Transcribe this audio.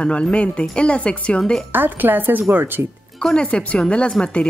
Manualmente en la sección de Add Classes Worksheet, con excepción de las materias.